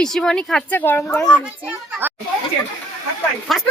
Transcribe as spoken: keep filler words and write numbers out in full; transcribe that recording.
পিসিমণি খাচ্ছে গরম গরম লুচি।